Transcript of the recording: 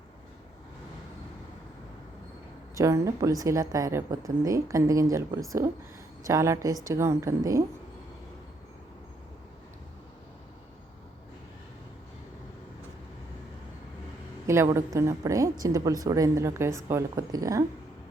చూడండి, పులుసు ఇలా తయారైపోతుంది. కందిగింజల పులుసు చాలా టేస్టీగా ఉంటుంది. ఇలా ఉడుకుతున్నప్పుడే చింతపులుసు కూడా ఇందులోకి వేసుకోవాలి కొద్దిగా.